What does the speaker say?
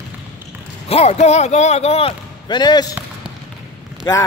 Hard, go hard, go hard, go hard. Finish.